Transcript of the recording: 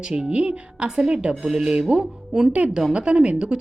చెయ్యి, అసలే డబ్బులు లేవు, ఉంటే దొంగతనం ఎందుకు?